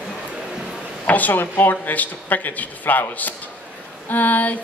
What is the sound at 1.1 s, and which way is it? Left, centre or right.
Speech, left.